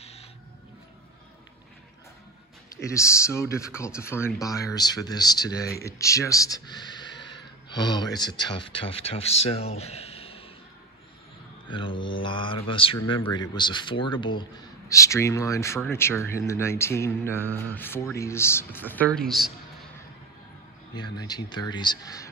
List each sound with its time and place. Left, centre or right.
2.7 s speech: centre
11.7 s mantra: left
13.2 s a man's voice: centre
20.9 s speech: centre